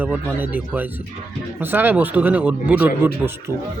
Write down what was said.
মানে দেখুৱাইছে। সঁচাকৈ বস্তুখিনি অদ্ভুত অদ্ভুত বস্তু।